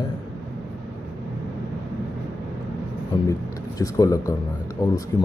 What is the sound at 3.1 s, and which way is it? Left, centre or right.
A man's voice, centre.